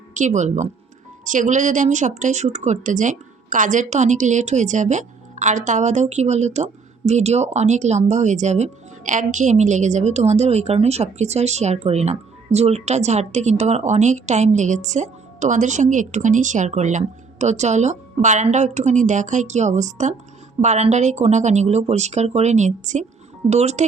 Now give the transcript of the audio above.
কি বলবো, সেগুলো যদি আমি সবটাই শ্যুট করতে যাই কাজের তো অনেক লেট হয়ে যাবে, আর তা বাদেও কী বলো তো ভিডিও অনেক লম্বা হয়ে যাবে, একঘেয়েমি লেগে যাবে তোমাদের, ওই কারণে সব কিছু আর শেয়ার করি না। ঝুলটা ঝাড়তে কিন্তু আমার অনেক টাইম লেগেছে, তোমাদের সঙ্গে একটুখানি শেয়ার করলাম। তো চলো বারান্দাও একটুখানি দেখাই কী অবস্থা। বারান্দার এই কোনাকানিগুলো পরিষ্কার করে নিচ্ছি। দূর থেকে।